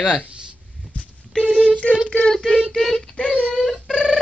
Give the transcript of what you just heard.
Bak.